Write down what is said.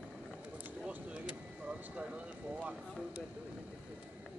På et stort stykke var der også skrevet ned i forvejen.